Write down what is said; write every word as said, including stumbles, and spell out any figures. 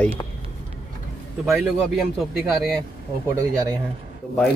तो भाई लोगों अभी हम सोपटी खा रहे हैं और फोटो खिंचा रहे हैं। तो भाई।